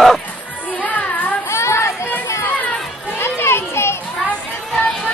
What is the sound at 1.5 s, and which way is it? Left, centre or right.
Chatter, left.